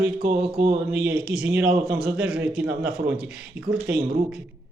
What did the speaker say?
кого не є, якісь генералів там задержують, які на фронті, і крутять їм руки.